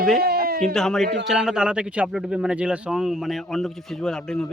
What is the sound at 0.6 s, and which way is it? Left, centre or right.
Speech, centre.